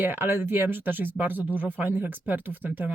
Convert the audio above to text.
Ale wiem, że też jest bardzo dużo fajnych ekspertów w tym temacie.